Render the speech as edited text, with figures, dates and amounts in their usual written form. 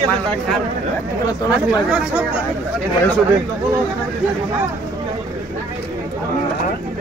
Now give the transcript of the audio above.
আহিছোঁ দে।